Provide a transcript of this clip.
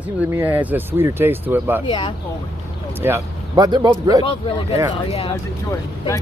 Seems to me it has a sweeter taste to it, but yeah. Yeah. But they're both good. They're both really good, though, yeah. Guys, enjoy.